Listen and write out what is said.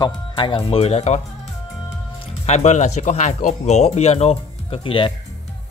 2010 đó các bác. Hai bên là sẽ có hai cái ốp gỗ piano cực kỳ đẹp.